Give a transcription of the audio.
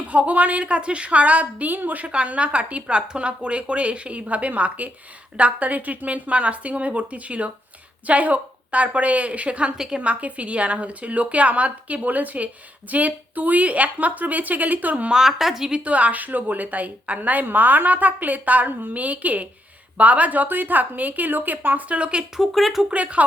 ভগবানের কাছে সারা দিন বসে কান্নাকাটি প্রার্থনা করে করে সেইভাবে মাকে ডাক্তারের ট্রিটমেন্ট, মা নার্সিংহোমে ভর্তি ছিল। যাই হোক, তারপরে সেখান থেকে মাকে ফিরিয়ে আনা হয়েছে। লোকে আমাকে বলেছে যে তুই একমাত্র বেঁচে গেলি তোর মাটা জীবিত আসলো বলে তাই, আর নয় মা না থাকলে তার মেয়েকে, বাবা যতই থাক, মেয়েকে লোকে পাঁচটা লোকে ঠুকরে ঠুকরে খাওয়া।